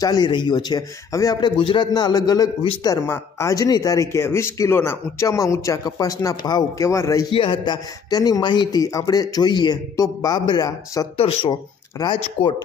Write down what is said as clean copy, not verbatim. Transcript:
ચાલી રહ્યો છે. હવે આપણે ગુજરાતના અલગ અલગ વિસ્તારમાં આજની તારીખે 20 કિલોના ઊંચામાં ઊંચા કપાસના ભાવ કેવા રહ્યા હતા તેની માહિતી આપણે જોઈએ તો બાબરા 1700, રાજકોટ.